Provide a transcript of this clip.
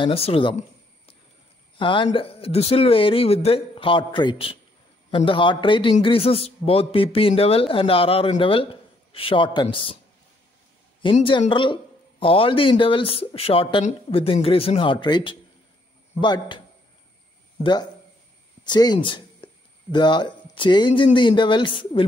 Sinus rhythm. And this will vary with the heart rate. When the heart rate increases, both PP interval and RR interval shortens. In general, all the intervals shorten with increase in heart rate, but the change in the intervals will